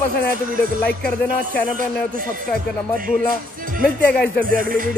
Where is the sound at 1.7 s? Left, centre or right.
Right.